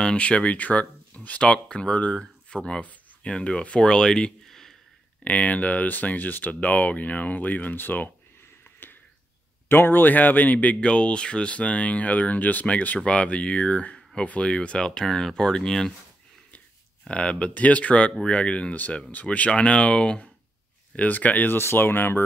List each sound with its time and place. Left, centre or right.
0.0 s speech: left
2.8 s a sound: left
3.3 s speech: centre
5.2 s speech: left
9.7 s speech: left; by 14.9 s centre
14.9 s speech: centre
17.1 s speech: left
21.5 s speech: left